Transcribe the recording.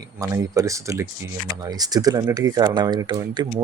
మన ఈ పరిస్థితులకి, మన ఈ స్థితులన్నిటికీ కారణమైనటువంటి.